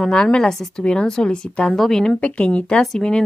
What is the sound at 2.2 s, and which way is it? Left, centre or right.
Speech, left.